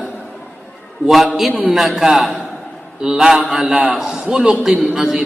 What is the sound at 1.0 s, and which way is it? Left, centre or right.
A man's voice, centre.